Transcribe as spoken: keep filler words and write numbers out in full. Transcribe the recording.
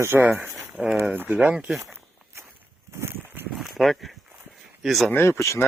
Межа е, ділянки. Так. І за нею починає.